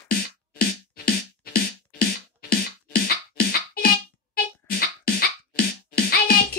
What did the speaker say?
I like.